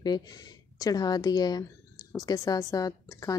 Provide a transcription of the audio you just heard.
पे चढ़ा दिया है। उसके साथ साथ खाना।